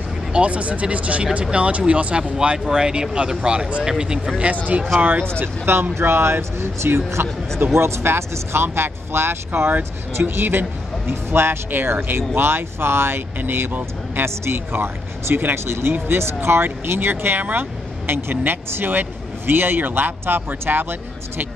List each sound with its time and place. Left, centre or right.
0.3 s speech: right
2.4 s speech: right
4.4 s speech: right
5.4 s speech: right
7.2 s speech: right
7.7 s speech: right
10.2 s speech: right
11.1 s speech: right
13.4 s speech: right
14.1 s a woman's voice: right
14.8 s speech: right
17.1 s speech: right
18.0 s speech: right